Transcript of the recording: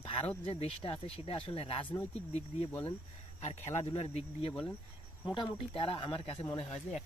ভারত যে দেশটা আছে সেটা আসলে রাজনৈতিক দিক দিয়ে বলেন আর খেলাধুলার দিক দিয়ে বলেন, মোটামুটি তারা আমার কাছে মনে হয় যে।